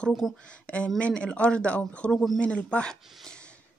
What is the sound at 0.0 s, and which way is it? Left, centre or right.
A woman's voice, centre.